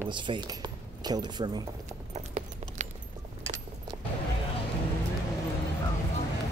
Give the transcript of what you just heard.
Was fake. Killed it for me.